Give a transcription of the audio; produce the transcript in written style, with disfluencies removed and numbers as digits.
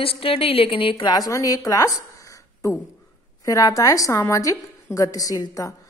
Study, लेकिन ये class 1, ये क्लास 2। फिर आता है सामाजिक गतिशीलता।